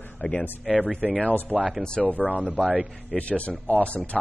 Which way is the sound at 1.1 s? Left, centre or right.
Left.